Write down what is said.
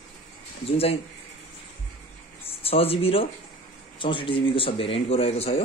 जुन चाहिँ 6 GB र 64 जीबीको सब भेरिएन्टको रहेको छ यो।